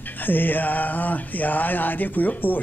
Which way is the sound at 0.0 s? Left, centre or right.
Left.